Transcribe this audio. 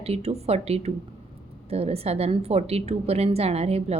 32, 42, तर साधारण 42पर्यंत जाणार हे ब्लाऊज.